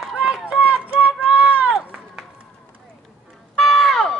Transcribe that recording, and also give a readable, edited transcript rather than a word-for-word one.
Great job, Generals! Go!